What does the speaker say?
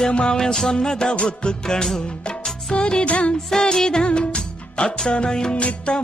மாவன் சொன்னத ஒத்துக்கணும். சரிதான் சரிதான். அத்தனையும் நித்த.